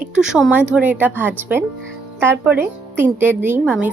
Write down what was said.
একটু সময় ধরে এটা ভাজবেন। তারপরে 3টে ডিম আমি